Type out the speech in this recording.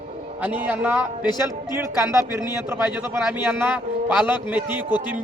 आणि यांना स्पेशल तीळ कांदा पेरणी यंत्र पाहिजे होतं, पण आम्ही यांना पालक, मेथी, कोथिंबीर.